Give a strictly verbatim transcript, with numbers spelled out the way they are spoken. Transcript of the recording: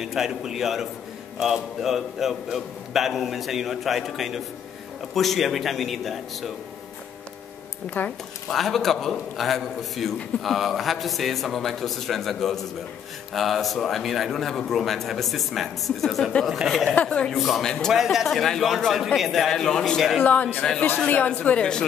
Try to pull you out of uh, uh, uh, uh, bad moments and, you know, try to kind of uh, push you every time you need that. So. And Karan? Well, I have a couple. I have a few. Uh, I have to say some of my closest friends are girls as well. Uh, so, I mean, I don't have a bromance. I have a cismance. Is that work? Yeah. That's a new comment. Can Well, that's a new genre I launch it? altogether. Can I launch that? Launch Can I launch that officially on as an Twitter.